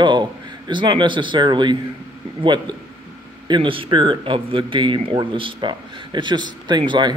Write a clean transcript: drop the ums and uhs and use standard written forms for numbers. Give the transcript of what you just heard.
Is not necessarily what in the spirit of the game or the spell. It's just things I